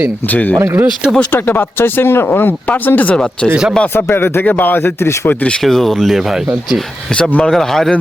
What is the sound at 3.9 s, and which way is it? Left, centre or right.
Speech, left.